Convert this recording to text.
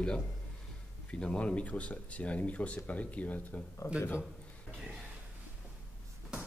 Là, finalement, le micro, c'est un micro séparé qui va être dedans. D'accord.